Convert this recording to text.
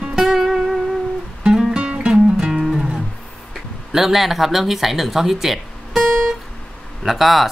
เริ่มแรกนะครับเริ่มที่สาย1ช่องที่7แล้วก็